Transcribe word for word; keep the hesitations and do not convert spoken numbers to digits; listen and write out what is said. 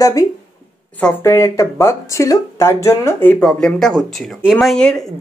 দাবি সফটওয়্যারের একটা বাগ ছিল, তার জন্য এই প্রবলেমটা হচ্ছিল। এমআই এর।